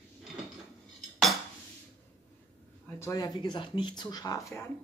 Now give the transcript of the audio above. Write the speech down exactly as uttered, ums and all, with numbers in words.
Es soll ja, wie gesagt, nicht zu scharf werden.